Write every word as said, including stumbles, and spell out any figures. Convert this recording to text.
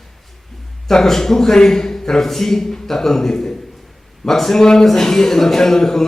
Також кухарі, кравці та кондитери. Максимально задіяти навчально-виховну.